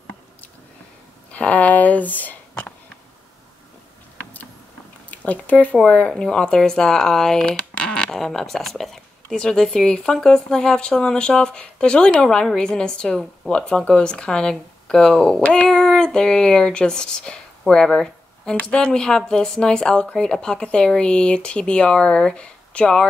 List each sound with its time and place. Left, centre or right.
1.3 s speech: left
5.1 s speech: left